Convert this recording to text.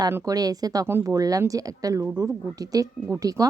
স্নান করে এসে তখন বললাম যে একটা লুডুর গুটিতে গুটি কম।